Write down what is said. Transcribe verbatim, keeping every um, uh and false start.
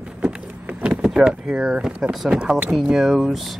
Throughout here, got some jalapenos.